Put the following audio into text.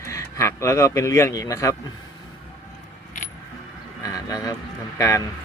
หักแล้วก็เป็นเรื่องอีกนะครับ แล้วครับทำการ